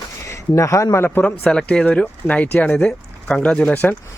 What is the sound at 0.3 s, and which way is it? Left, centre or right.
Speech, left.